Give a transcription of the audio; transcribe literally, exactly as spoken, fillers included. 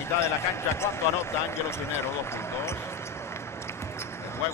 Mitad de la cancha cuando anota Ángelo Cisneros, dos puntos. El juego.